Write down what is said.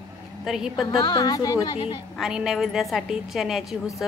तर ही पद्धत पण सुरू होती. आणि नैवेद्यासाठी चण्याची हुसळ.